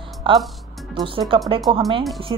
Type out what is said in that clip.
अब दूसरे कपड़े को हमें इसी